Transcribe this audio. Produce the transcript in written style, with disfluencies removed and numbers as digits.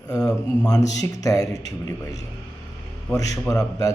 मानसिक तयारी ठेवली पाहिजे. वर्षभर अभ्यास.